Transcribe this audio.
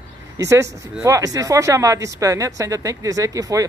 E se for chamado de experimento, você ainda tem que dizer que foi.